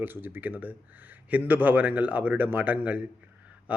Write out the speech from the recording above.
സൂചിപ്പിക്കുന്നത്. ഹിന്ദു ഭവനങ്ങൾ, അവരുടെ മഠങ്ങൾ.